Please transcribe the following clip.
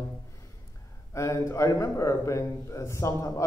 And I remember when sometime